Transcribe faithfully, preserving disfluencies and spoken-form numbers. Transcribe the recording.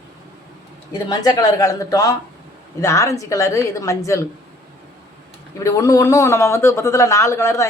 இது மஞ்சள் கலர் கலந்துட்டோம். இது ஆரஞ்சு கலரு, இது மஞ்சள். இப்படி ஒன்று ஒன்றும் நம்ம வந்து மொத்தத்தில் நாலு கலர் தான்.